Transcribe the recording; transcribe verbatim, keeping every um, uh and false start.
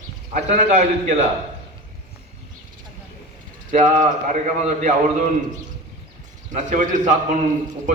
अचानक आयोजित केला. त्या कार्यक्रमासाठी आवर्जून नशिबाची साथ म्हणून उपस्थित.